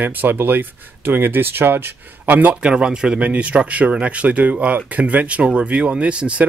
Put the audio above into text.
Amps, I believe, doing a discharge. I'm not going to run through the menu structure and actually do a conventional review on this. Instead,